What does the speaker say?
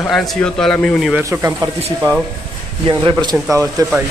Han sido todas las Miss Universo que han participado y han representado a este país.